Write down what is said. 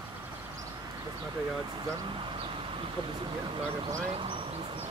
Das Material zusammen, wie kommt es in die Anlage rein, wie ist die